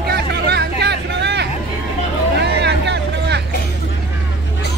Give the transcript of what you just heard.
Angkat Sarawak, angkat Sarawak. Angkat Sarawak.